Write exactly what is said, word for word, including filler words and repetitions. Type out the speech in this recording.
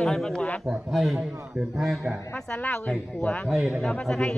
ปลอดภัยเดินทางกัน ภาษาลาวเอิ้นขัว ปลอดภัยนะครับ แล้วภาษาไทย